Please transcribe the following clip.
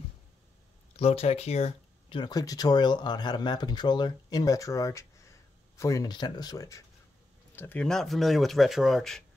Lowtech here, doing a quick tutorial on how to map a controller in RetroArch for your Nintendo Switch. So if you're not familiar with RetroArch,